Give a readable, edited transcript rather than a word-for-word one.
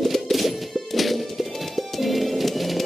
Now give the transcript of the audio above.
(no speech)